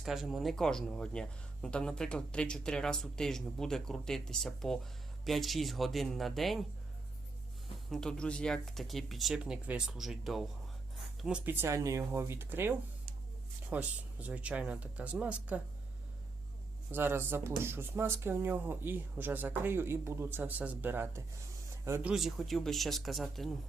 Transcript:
Скажімо, не кожного дня. Ну там, наприклад, 3-4 рази у тижню буде крутитися по 5-6 годин на день. Ну то, друзі, як такий підшипник вислужить довго? Тому спеціально його відкрив. Ось звичайна така змазка. Зараз запущу змазки в нього і вже закрию, і буду це все збирати. Друзі, хотів би ще сказати, ну,